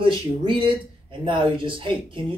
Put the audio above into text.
You read it, and now you just, hey, can you